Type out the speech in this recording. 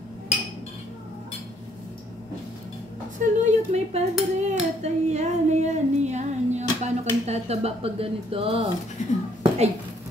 Saluyot, my favorite. Ayan, ayan, ayan. Ayan. Paano kang tataba pag ganito? Ay!